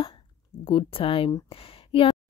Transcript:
good time. Yeah.